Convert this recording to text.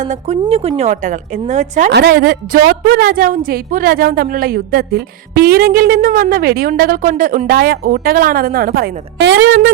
കുഞ്ഞു കുഞ്ഞു ഓട്ടകൾ എന്ന് വെച്ചാൽ, അതായത് ജോധ്പൂർ രാജാവും ജയ്പൂർ രാജാവും തമ്മിലുള്ള യുദ്ധത്തിൽ പീരങ്കിൽ നിന്നും വന്ന വെടിയുണ്ടകൾ കൊണ്ട് ഉണ്ടായ ഓട്ടകളാണതെന്നാണ് പറയുന്നത്. ഏറി വന്ന